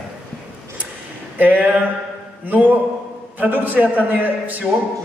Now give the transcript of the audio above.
Но продукция это не все.